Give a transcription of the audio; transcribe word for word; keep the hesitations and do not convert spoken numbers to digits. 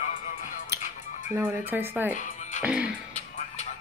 You know what it tastes like?